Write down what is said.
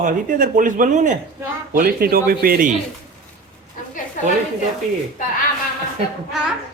જીતે તારે પોલીસ બનવું ને? પોલીસની ટોપી પહેરી, પોલીસની ટોપી. આમ આમ આમ.